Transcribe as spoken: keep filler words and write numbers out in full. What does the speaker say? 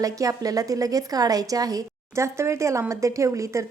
की आपल्याला ती लगेच काढायची आहे. जास्त वेळ तेलामध्ये ठेवली तर.